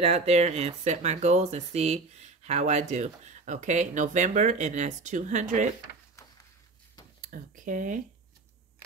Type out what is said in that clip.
Out there and set my goals and see how I do. Okay, November, and that's 200. Okay.